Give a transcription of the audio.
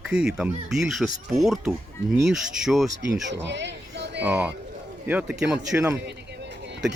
Там більше спорту, ніж чогось іншого. І от таким от чином.